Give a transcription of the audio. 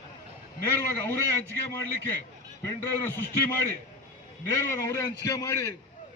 ನೇರವಾಗಿ ಅವರೇ ಹಂಚಿಕೆ ಮಾಡಲಿಕ್ಕೆ ಪೆನ್ ಡ್ರೈವ್ನ ಸೃಷ್ಟಿ ಮಾಡಿ ನೇರವಾಗಿ ಅವರೇ ಹಂಚಿಕೆ ಮಾಡಿ.